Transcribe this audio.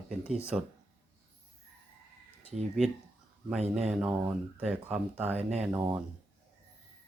เป็นที่สุด ชีวิตไม่แน่นอน แต่ความตายแน่นอน